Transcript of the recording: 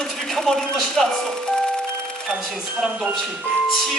들켜버린 것이 낫소. 당신 사랑도 없이.